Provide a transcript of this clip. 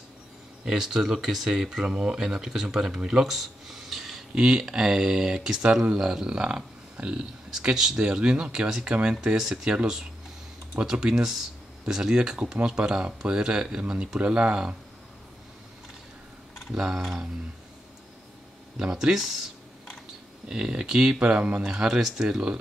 Esto es lo que se programó en la aplicación para imprimir logs. Y aquí está el sketch de Arduino, que básicamente es setear los 4 pines de salida que ocupamos para poder manipular la matriz. Aquí para manejar